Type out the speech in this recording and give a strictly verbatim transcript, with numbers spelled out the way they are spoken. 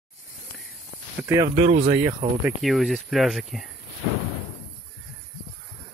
Это я в дыру заехал, вот такие вот здесь пляжики.